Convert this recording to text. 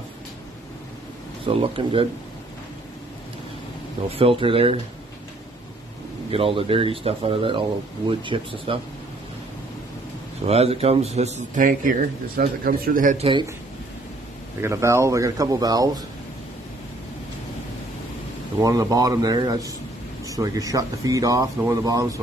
Still looking good. No filter there. Get all the dirty stuff out of it, all the wood chips and stuff. So as it comes, this is the tank here. This as it comes through the head tank. I got a valve, I got a couple valves. The one on the bottom there, that's so I can shut the feed off. And the one on the bottom so